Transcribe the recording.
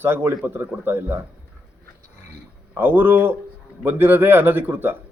ಸಾಗುವಳಿ ಪತ್ರ ಕೊಡ್ತಾ ಇಲ್ಲ. ಅವರು ಬಂದಿರೋದೇ ಅನಧಿಕೃತ.